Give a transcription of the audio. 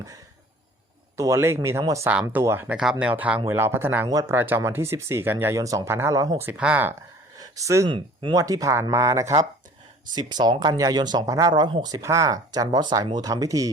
ตัวเลขมีทั้งหมด 3 ตัวนะครับ แนวทางหวยลาวพัฒนางวดประจำวันที่ 14 กันยายน 2565 ซึ่งงวดที่ผ่านมานะครับ 12 กันยายน 2565 จันบอสสายมูทำพิธี